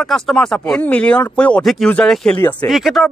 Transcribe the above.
Customer support, 10 মিলিয়নতকৈ অধিক ইউজাৰে খেলি আছে। ক্ৰিকেটৰ।